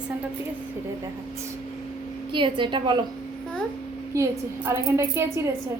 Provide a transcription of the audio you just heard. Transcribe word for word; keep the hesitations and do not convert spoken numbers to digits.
Centre থেকে সেটাই দেখাচ্ছি। কি হয়েছে এটা বলো, কি হয়েছে? আর এখানটা কে চিড়েছে?